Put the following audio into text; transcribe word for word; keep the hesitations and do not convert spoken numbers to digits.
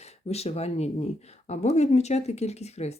вишивальні дні, або відмічати кількість хрестиків.